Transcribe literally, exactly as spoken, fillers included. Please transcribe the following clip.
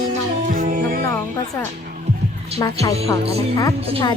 น้องน้องๆก็จะ มาขายของกันนะครับจะพา